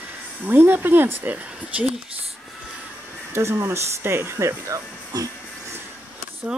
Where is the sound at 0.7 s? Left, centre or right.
Right.